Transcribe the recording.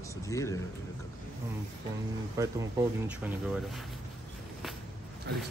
Судьи или как? Он по этому поводу ничего не говорил.